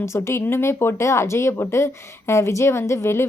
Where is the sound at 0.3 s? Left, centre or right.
Left.